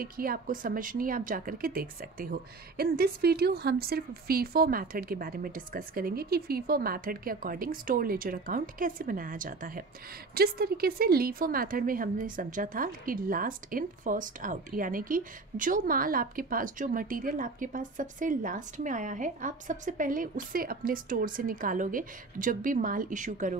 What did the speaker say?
देखिए, आपको समझ नहीं, आप जाकर के देख सकते हो। In this video हम सिर्फ फीफो मेथड के बारे में डिस्कस करेंगे कि फीफो मेथड के according store ledger account कैसे बनाया जाता है। जिस तरीके से लीफो मेथड में हमने समझा था कि last in first out, यानी कि जो माल आपके पास, जो मटेरियल आपके पास सबसे लास्ट में आया है, आप सबसे पहले उसे अपने स्टोर से निकालोगे जब भी माल इशू करोगे।